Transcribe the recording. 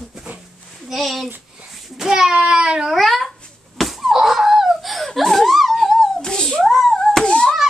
Then battle up.